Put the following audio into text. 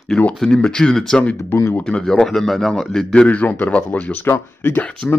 I lweqt-nni mačči d netta i d-wwi i wakken ad iruḥ, lameɛna les dirigeants n terbaɛt n la JSK i iḥettmen.